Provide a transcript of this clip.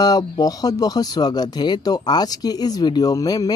बहुत बहुत स्वागत है। तो आज की इस वीडियो में मैं